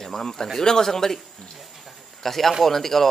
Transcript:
Ya, makan kita. Udah nggak usah kembali. Kasih angpau nanti kalau.